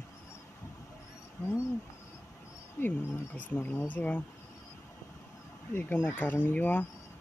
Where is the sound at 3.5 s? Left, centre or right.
Left.